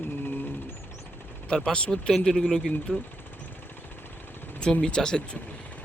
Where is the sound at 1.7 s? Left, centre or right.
Centre.